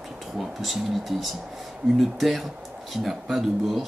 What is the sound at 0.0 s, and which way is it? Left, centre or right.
Speech, centre.